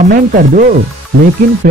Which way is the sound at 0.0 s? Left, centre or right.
Right.